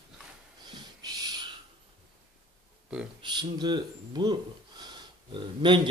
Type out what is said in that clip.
Buyurun. Şimdi bu.